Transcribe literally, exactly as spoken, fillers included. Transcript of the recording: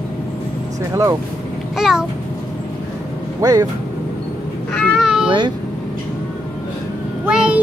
Say hello. Hello. Wave. Hi. Wave. Wave.